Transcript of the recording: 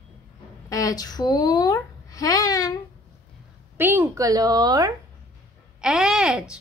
H for hen. Pink color H.